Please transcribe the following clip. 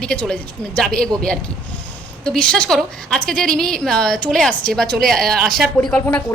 দিকে চলে যাবে, এগোবে আর কি। তো বিশ্বাস করো, আজকে যে রিমি চলে আসছে বা চলে আসার পরিকল্পনা।